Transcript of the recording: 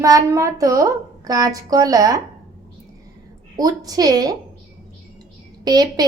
পরিমাণ মতো কাঁচকলা, উচ্ছে, পেঁপে।